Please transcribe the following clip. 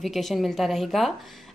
Notification मिलता रहेगा।